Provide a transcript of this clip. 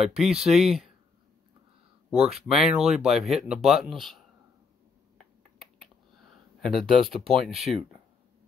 My PC works manually by hitting the buttons, and it does the point and shoot.